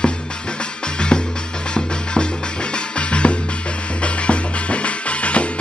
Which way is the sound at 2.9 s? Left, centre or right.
Left.